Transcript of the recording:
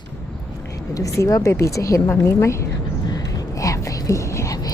เดี๋ยวดูซิว่า baby จะเห็น mommy ไหมแอบ baby แอบ。